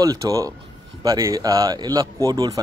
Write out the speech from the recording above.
To, bari i la kuwo doolu fanaŋ.